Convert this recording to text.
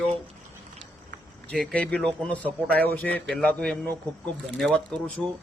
જે કંઈ બી લોકોનો સપોર્ટ આવ્યો છે, પહેલાં તો એમનો ખૂબ ખૂબ ધન્યવાદ કરું છું.